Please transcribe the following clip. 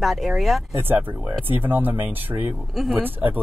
Bad area. It's everywhere. It's even on the main street, which I believe.